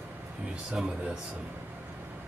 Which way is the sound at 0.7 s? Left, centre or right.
Centre.